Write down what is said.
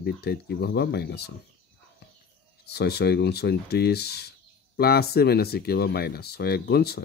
বিৰ ঠাইত কি বহাবা? -1। 6 6 গুণ 36, প্লাছে মাইনাছে কি হ'ব? মাইনাছ। 6 1 গুণ 6।